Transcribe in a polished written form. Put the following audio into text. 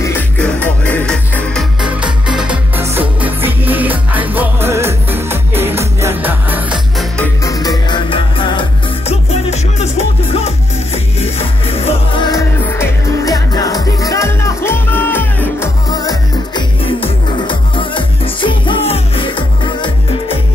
Geheult. So wie ein Wolf in der Nacht, in der Nacht. So, Freunde, schönes Foto, kommt! Wie ein Wolf in der Nacht. Die Kralle nach oben! Super!